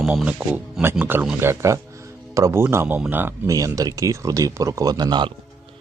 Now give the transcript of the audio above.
నామమునకు మహిమ కలుగునుగాక. ప్రభు నామమున మీ అందరికీ హృదయపూర్వక వందనాలు.